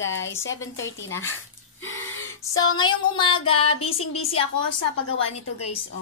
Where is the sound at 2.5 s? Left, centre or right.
Centre.